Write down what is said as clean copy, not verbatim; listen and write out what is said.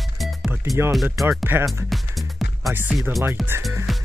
But beyond the dark path, I see the light.